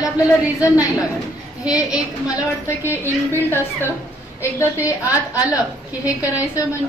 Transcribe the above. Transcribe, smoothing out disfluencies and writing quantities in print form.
आपल्याला रिझन नाही लागत. हे एक मला वाटतं की इनबिल्ट असतं. एकदा ते आत आलं की हे करायचं म्हणजे.